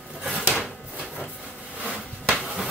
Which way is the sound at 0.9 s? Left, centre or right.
Right.